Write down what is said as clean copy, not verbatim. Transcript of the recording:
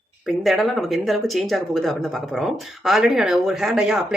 இப்போ இந்த இடம்லாம் நமக்கு எந்த அளவுக்கு சேஞ்ச் ஆக போகுது அப்படின்னு பார்க்க போகிறோம். ஆல்ரெடி நான் ஒவ்வொரு ஹேர் டையாக அப்ளை.